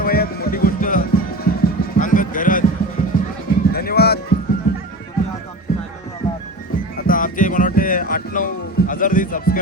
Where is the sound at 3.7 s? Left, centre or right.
Left.